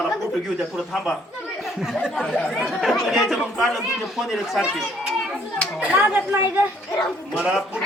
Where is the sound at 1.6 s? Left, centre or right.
Centre.